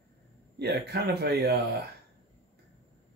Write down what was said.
Yeah, kind of a